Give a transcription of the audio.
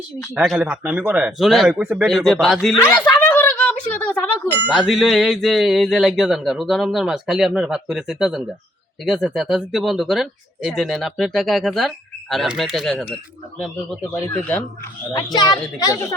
হ্যাঁ, খালি ফাকনামি করে। শোনেন, হ্যাঁ, ভাই, কইছে বেটির এই যে কথা। বাজিলে আরে জামা করে বেশি কথা, জামা খুল। বাজিলে এই যে লাগিয়া যান গা, রোজা রমজান মাস খালি আপনার ভাত করে চেতা যান গা, ঠিক আছে? চেতা দিতে বন্ধ করেন। এই যে নেন আপনার টাকা 1000 আর আপনার টাকা 1000। আপনি আপনার পথে বাড়িতে যান আর আপনি আচ্ছা, এদিকে যান।